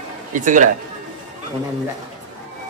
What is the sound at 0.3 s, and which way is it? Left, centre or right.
Speech, right.